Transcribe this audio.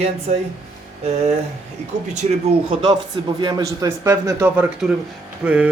Więcej i kupić ryby u hodowcy, bo wiemy, że to jest pewny towar, który